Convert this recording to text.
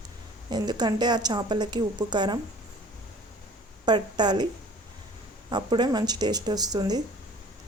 ఎందుకంటే ఆ చేపలకి ఉప్పు కారం పట్టాలి, అప్పుడే మంచి టేస్ట్ వస్తుంది.